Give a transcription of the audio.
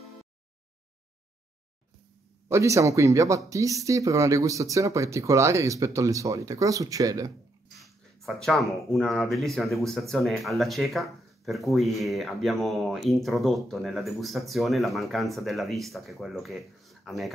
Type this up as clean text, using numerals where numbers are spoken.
Oggi siamo qui in via Battisti per una degustazione particolare rispetto alle solite. Cosa succede? Facciamo una bellissima degustazione alla cieca, per cui abbiamo introdotto nella degustazione la mancanza della vista, che è quello che a me è